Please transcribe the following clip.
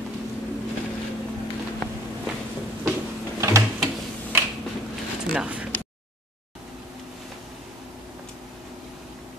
It's enough.